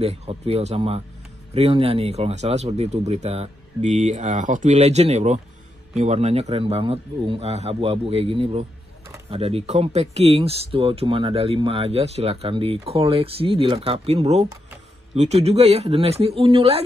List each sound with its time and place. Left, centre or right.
0.0 s speech: right